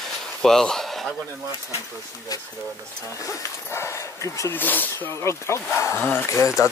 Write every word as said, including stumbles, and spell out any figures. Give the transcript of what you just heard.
Well, I went in last time first, you guys can go in this time. Give somebody I'll, I'll, Okay, Dad.